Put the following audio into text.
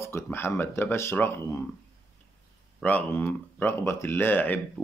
صفقة محمد دبش رغم رغبة اللاعب.